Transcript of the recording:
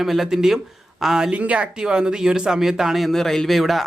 എല്ലാത്തിന്റെയും link active ആകുന്നത് ഈ ഒരു സമയത്താണ് എന്ന് റെയിൽവേ ഇവിടെ.